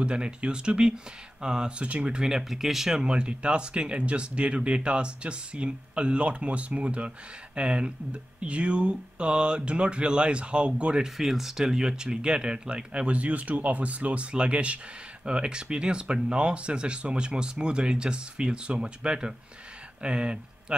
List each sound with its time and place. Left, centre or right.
0.0 s speech: centre
2.2 s speech: centre
11.1 s speech: centre